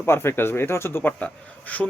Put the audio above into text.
Perfect আসবে। এটা হচ্ছে দোপাট্টা।